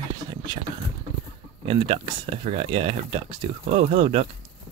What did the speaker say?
So I can check on them. And the ducks. I forgot. Yeah, I have ducks too. Oh, hello, duck.